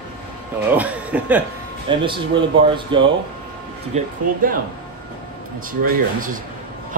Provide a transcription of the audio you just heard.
Hello. And this is where the bars go to get cooled down. You can see right here. And this is